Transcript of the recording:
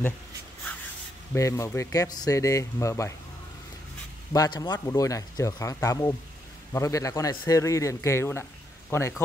Đây. BMW CD M7 300W một đôi này, trở kháng 8 ôm. Và đặc biệt là con này series liền kề luôn ạ. Con này không.